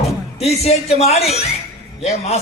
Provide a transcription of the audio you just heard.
TCH ಮಾಡಿ. ಏ.